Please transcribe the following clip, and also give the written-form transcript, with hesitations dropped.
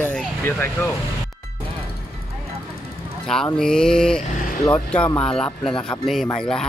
เบียร์ไซเคิล เช้านี้ รถก็มารับแล้วนะครับ นี่มาอีกแล้วฮะ